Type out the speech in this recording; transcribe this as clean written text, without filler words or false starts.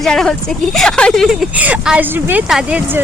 যারা হচ্ছে কি আসবে তাদের জন্য।